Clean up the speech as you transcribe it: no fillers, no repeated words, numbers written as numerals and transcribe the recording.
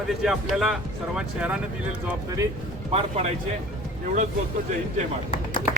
जे आपल्याला सर्वां शहरानं दिलेली जबाबदारी पार पाडायची आहे. एवढंच बोलतो. जय हिंद, जय महाराष्ट्र.